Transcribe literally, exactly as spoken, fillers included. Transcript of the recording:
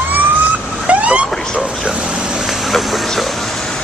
No pretty songs, gentlemen. No pretty songs.